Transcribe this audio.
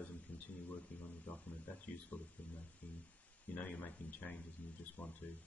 And continue working on your document. That's useful if you're making, you know, you're making changes and you just want to